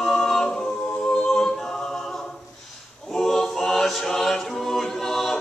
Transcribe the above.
O faccia.